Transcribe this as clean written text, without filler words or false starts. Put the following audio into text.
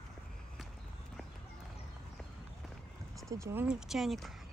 Стадион «Нефтяник».